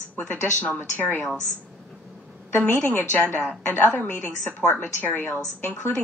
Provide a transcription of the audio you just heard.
With additional materials. The meeting agenda and other meeting support materials, including